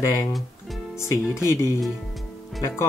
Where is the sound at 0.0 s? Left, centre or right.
Left.